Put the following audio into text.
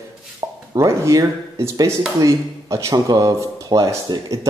Right here, it's basically a chunk of plastic. It